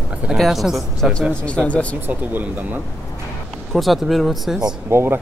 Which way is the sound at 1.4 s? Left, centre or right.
Centre.